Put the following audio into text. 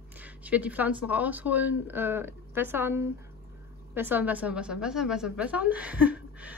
Ich werde die Pflanzen rausholen, wässern, wässern, wässern, wässern, wässern, wässern, wässern.